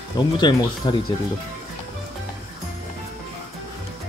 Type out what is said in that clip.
너무 잘 먹었어, 다리 쟤들도.